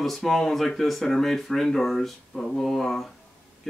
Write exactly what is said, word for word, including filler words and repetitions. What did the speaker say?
The small ones like this that are made for indoors, but we'll uh,